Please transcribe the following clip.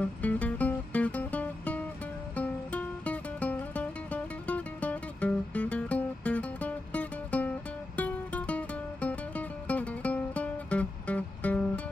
(no speech)